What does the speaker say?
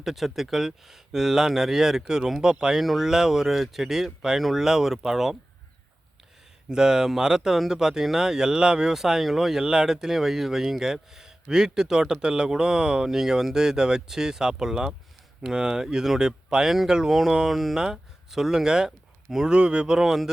ஊட்டச்சத்துக்கள் எல்லாம் நிறைய இருக்குது. ரொம்ப பயனுள்ள ஒரு செடி, பயனுள்ள ஒரு பழம். இந்த மரத்தை வந்து பார்த்திங்கன்னா எல்லா விவசாயிகளும் எல்லா இடத்துலையும் வையுங்க. வீட்டு தோட்டத்தில் கூட நீங்கள் வந்து இதை வச்சு சாப்பிட்லாம். இதனுடைய பயன்கள் வேணுன்னா சொல்லுங்கள். முழு விவரம் வந்து.